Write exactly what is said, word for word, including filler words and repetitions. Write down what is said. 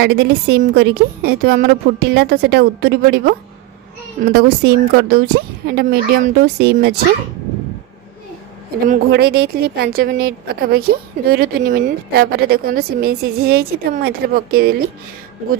କାଢ଼ିଦେଲି sim କରିକି। ଯେହେତୁ ଆମର ଫୁଟିଲା ତ ସେଇଟା ଉତୁରି ପଡ଼ିବ, ମୁଁ ତାକୁ ସିମ୍ କରିଦେଉଛି। ଏଇଟା medium two sim ଅଛି। ଏଇଟା ମୁଁ ଘୋଡ଼େଇ ଦେଇଥିଲି ପାଞ୍ଚ ମିନିଟ୍ ପାଖାପାଖି, ଦୁଇରୁ ତିନି ମିନିଟ୍। ତାପରେ ଦେଖନ୍ତୁ, ସିମେଇ ସିଝି ଯାଇଛି। ତ ମୁଁ ଏଥିରେ ପକାଇଦେଲି।